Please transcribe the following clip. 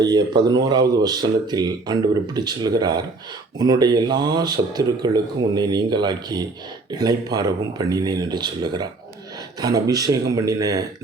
11வது வசனத்தில் ஆண்டவர் இப்படி சொல்கிறார், உன்னுடைய எல்லா சத்துருக்களுக்கும் உன்னை நீங்களாக்கி இளைப்பாறவும் பண்ணினேன் என்று சொல்லுகிறார். தான் அபிஷேகம் பண்ணின.